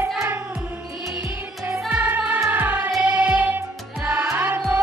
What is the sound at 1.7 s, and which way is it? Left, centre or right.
Music, centre.